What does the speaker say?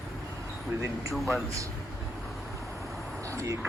Within 2 months ये।